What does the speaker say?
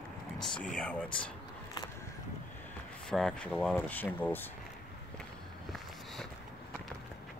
You can see how it's fractured a lot of the shingles.